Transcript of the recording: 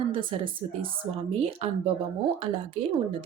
సరస్వతి స్వామి అనుభవము అలాగే ఉన్నది.